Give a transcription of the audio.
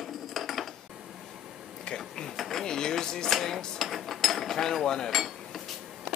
Okay, when you use these things, you kind of want to